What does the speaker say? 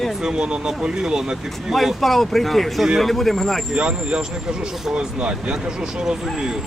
Цим воно наболіло, накипіло. Мають право прийти, що ж ми не будемо гнати. Я ж не кажу, що когось знати. Я кажу, що розумію.